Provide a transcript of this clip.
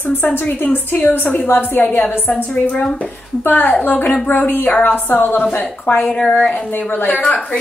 Some sensory things too, so he loves the idea of a sensory room. But Logan and Brody are also a little bit quieter, and they were like, They're not crazy.